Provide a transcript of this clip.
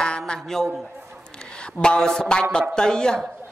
ណាស់ញោម។ បើស្ដេចដតី